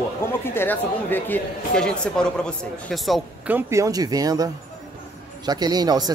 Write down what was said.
Vamos ao que interessa, vamos ver aqui o que a gente separou pra vocês. Pessoal, campeão de venda. Jaqueline, ó, o